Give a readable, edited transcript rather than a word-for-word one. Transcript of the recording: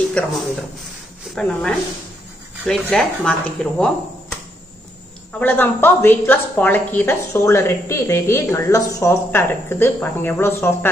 சீக்கிரமாக வந்துடும். இப்போ நம்ம பிளேட்டில் மாற்றிக்கிடுவோம். அவ்வளோதான்ப்பா, வெயிட் லாஸ் பாலக்கீரை சோள ரொட்டி ரெடி. நல்லா சாஃப்டாக இருக்குது பாருங்கள், எவ்வளோ சாஃப்டாக.